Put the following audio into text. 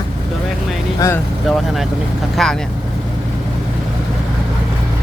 จอดไว้ข้างในนี่ เออจอดไว้ข้างในตรงนี้ข้างๆเนี่ย